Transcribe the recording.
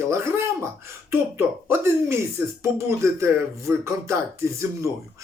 Кілограма, тобто один місяць побудете в контакті зі мною.